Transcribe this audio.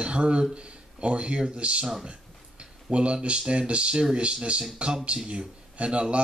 Heard or hear this sermon will understand the seriousness and come to you and allow.